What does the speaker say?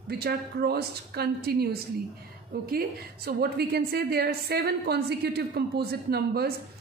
which are crossed continuously. Okay, so what we can say, there are 7 consecutive composite numbers.